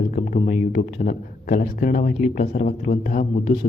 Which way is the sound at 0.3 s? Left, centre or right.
Left.